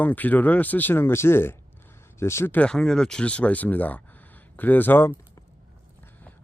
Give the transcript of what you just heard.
비료를 쓰시는 것이 실패 확률을 줄일 수가 있습니다. 그래서.